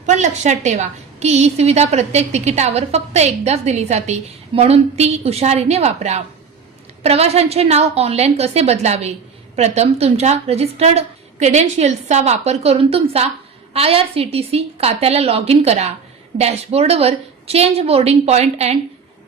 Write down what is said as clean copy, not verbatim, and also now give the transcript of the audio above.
पण लक्षात ठेवा की ही सुविधा प्रत्येक तिकिटावर फक्त एकदाच दिली जाते, म्हणून ती हुशारीने वापरा. प्रवाशांचे नाव ऑनलाईन कसे बदलावे? प्रथम तुमच्या रजिस्टर्ड क्रेडेन्शियल्सचा वापर करून तुमचा IRCTC खात्याला लॉग इन करा. डॅशबोर्डवर change boarding point and